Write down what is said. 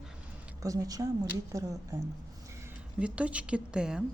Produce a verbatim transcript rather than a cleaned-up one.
Позначаємо літерою N. Від точки Т.